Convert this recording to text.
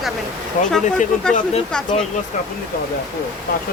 যাবেন। সকল প্রকার সুযোগ আছে। 10 গজ কাপড় নিতে হবে আপু, 500।